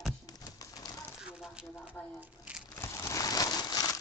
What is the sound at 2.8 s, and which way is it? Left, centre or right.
Crumpling, left.